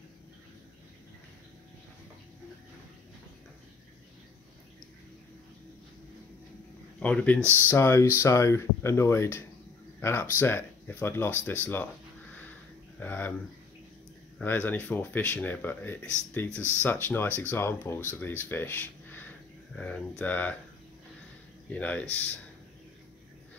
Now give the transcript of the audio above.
I would have been so, so annoyed and upset if I'd lost this lot. And there's only 4 fish in here, but these are such nice examples of these fish. And you know, it's